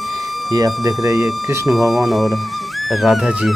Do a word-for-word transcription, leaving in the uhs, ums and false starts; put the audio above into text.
ये आप देख रहे हैं, ये कृष्ण भगवान और राधा जी।